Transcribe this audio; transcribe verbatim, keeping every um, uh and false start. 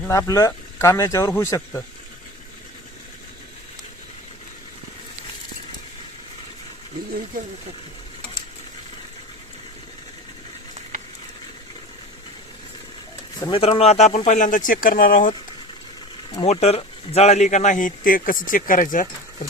आपलं काम याच्यावर होऊ शकतं. तर मित्रांनो, आता आपण पहिल्यांदा चेक करणार आहोत मोटर जळाली का नाही ते कसं चेक करायचं. तर.